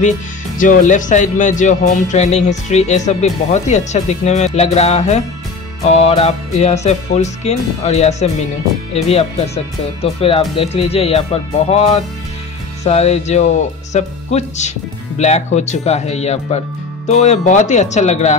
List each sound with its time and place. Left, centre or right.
0.6 s speech: left